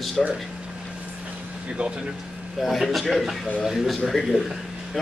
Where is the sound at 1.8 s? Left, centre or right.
Right.